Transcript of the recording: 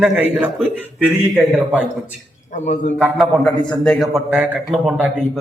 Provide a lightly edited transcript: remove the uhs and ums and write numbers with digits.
கைகலப்பு பெரிய கைகலப்பாகி போச்சு. ஆமா சாமி. கட்டின பொண்டாட்டி சந்தேகப்பட்ட, கட்டின பொண்டாட்டி.